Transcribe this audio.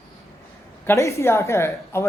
கடைசியாக அவர்